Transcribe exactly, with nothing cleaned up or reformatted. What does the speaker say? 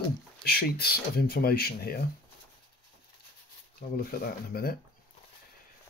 Sheets of information here. I'll have a look at that in a minute.